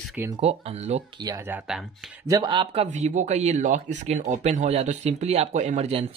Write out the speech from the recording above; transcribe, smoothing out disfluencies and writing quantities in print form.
Screen को unlock किया जाता है। जब आपका वीवो का ये lock screen open हो जाए तो सिंपली आपको इमरजेंसी